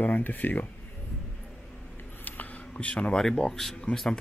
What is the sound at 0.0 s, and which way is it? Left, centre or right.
Speech, left.